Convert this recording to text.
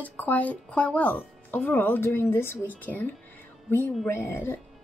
Quite well. Overall, during this weekend, we read.